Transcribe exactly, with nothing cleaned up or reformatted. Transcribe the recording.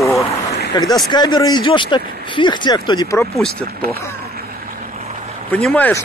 Когда с камерой идешь, так фиг тебя кто не пропустит то. Понимаешь,